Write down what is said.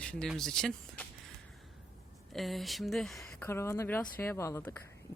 Düşündüğümüz için. Şimdi karavanı biraz şeye bağladık.